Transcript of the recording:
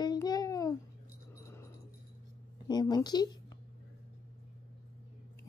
I know. Yeah, monkey?